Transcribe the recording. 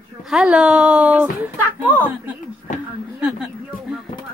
Hello. Tako.